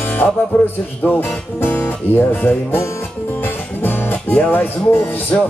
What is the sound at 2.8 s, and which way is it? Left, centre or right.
Speech, left.